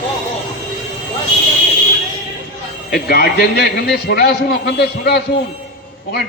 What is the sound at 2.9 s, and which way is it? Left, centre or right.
A man's voice, left.